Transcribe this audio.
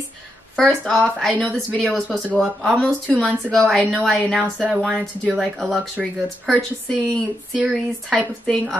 First off, I know this video was supposed to go up almost 2 months ago. I know I announced that I wanted to do like a luxury goods purchasing series type of thing on